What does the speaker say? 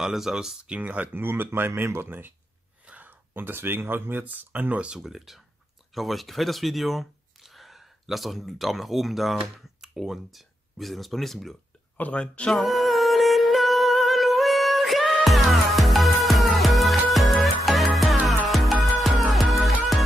Alles, aber es ging halt nur mit meinem Mainboard nicht. Und deswegen habe ich mir jetzt ein neues zugelegt. Ich hoffe, euch gefällt das Video. Lasst doch einen Daumen nach oben da und wir sehen uns beim nächsten Video. Haut rein, ciao!